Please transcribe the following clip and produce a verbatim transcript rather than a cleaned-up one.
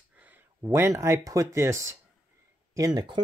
When I put this in the